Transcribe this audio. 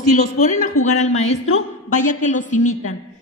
Si los ponen a jugar al maestro, vaya que los imitan.